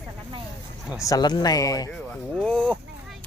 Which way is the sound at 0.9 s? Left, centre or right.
Left.